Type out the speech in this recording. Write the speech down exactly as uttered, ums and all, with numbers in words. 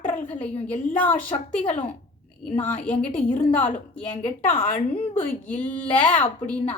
ஆற்றல்களையும் எல்லா சக்திகளும் நான் என்கிட்ட இருந்தாலும் என்கிட்ட அன்பு இல்லை அப்படின்னா.